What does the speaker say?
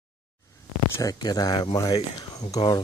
Check it out, mate. I've got a